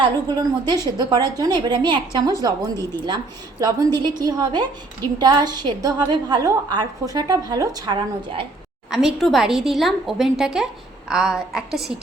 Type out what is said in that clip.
আলুগুলোর মধ্যে সেদ্ধ করার জন্য এবারে আমি 1 চামচ লবণ দিয়ে দিলাম। লবণ দিলে কি হবে, ডিমটা সেদ্ধ হবে ভালো আর খোসাটা ভালো ছাড়ানো যায়। আমি একটু বাড়িয়ে দিলাম ওভেনটাকে, আর একটা সিটি।